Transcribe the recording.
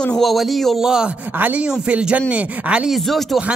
هو ولي الله، علي في الجنة، علي زوجته.